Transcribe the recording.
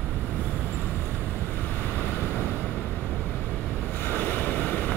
(no speech)